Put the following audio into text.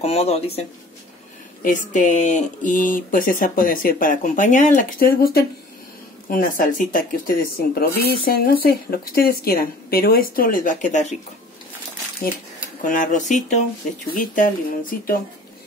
Acomodo, dicen. Y pues esa puede ser para acompañar, la que ustedes gusten. Una salsita que ustedes improvisen, no sé, lo que ustedes quieran. Pero esto les va a quedar rico. Miren, con arrocito, lechuguita, limoncito.